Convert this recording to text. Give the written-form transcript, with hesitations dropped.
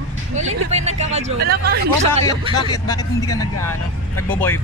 Wala, hindi pa yung nagkaka-joke. Wala pa. Oh, bakit? Bakit? Bakit hindi ka nagbo-boyfriend?